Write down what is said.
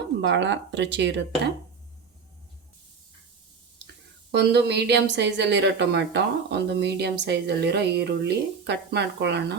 ಭಾಳ ರುಚಿ ಇರುತ್ತೆ. ಒಂದು ಮೀಡಿಯಮ್ ಸೈಜಲ್ಲಿರೋ ಟೊಮೆಟೊ, ಒಂದು ಮೀಡಿಯಮ್ ಸೈಜಲ್ಲಿರೋ ಈರುಳ್ಳಿ ಕಟ್ ಮಾಡ್ಕೊಳ್ಳೋಣ.